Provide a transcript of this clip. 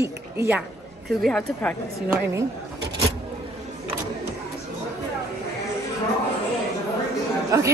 Yeah, because we have to practice, you know what I mean? Okay.